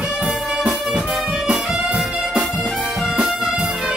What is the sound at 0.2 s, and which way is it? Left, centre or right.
Music, centre.